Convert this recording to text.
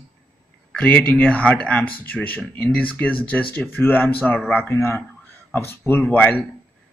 creating a hot amp situation. In this case, just a few amps are rocking up spool while